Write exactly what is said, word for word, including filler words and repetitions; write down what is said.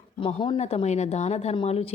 మహోన్నతమైన దాన ధర్మాలు.